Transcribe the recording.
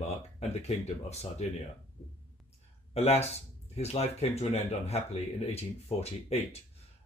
And the Kingdom of Sardinia. Alas, his life came to an end unhappily in 1848.